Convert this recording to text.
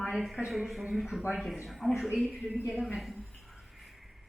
Maliyeti kaç olursa olsun kurban keseceğim. Ama şu airframe'i gelemedim.